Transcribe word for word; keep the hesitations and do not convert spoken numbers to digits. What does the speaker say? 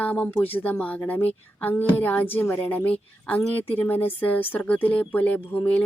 നാമം പൂജിതമാകണമേ. അങ്ങേ രാജ്യം വരണമേ. അങ്ങേ തിരുമനസ്സ് സ്വർഗത്തിലെപ്പോലെ ഭൂമിയിലും.